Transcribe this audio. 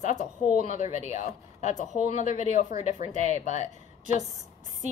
That's a whole nother video. That's a whole nother video for a different day, but just